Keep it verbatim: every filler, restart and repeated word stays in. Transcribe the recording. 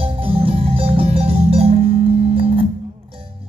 (no speech)